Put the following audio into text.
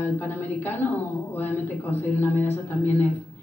Panamericano, obviamente conseguir una medalla también es.